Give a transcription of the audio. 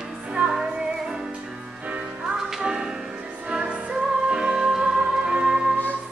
Started. I just lost.